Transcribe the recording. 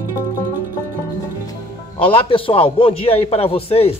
Olá pessoal, bom dia aí para vocês.